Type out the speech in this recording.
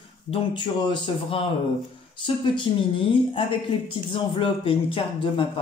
Donc tu recevras ce petit mini avec les petites enveloppes et une carte de ma part.